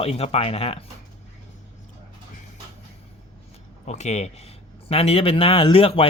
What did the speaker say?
ล็อกอินเข้าไปนะฮะ โอเค หน้านี้จะเป็นหน้าเลือก